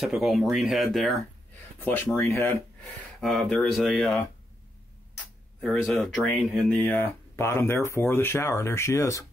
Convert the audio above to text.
Typical marine head there, flush marine head. There is a drain in the bottom there for the shower. There she is.